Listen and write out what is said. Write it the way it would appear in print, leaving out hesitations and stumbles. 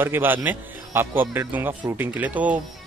के बाद में आपको अपडेट दूंगा फ्रूटिंग के लिए। तो।